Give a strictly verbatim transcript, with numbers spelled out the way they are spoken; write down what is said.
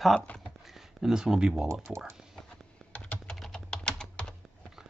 Top, and this one will be wallet four.